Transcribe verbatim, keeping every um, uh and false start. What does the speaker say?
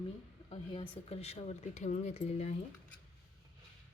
मी हे असं कलशावरती ठेवून घेतलेले आहे.